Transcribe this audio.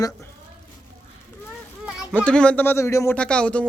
मग तुम्ही म्हणता माझा व्हिडिओ मोठा का होतो?